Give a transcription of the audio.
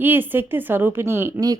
ఈ శక్తి స్వరూపిణి నీ.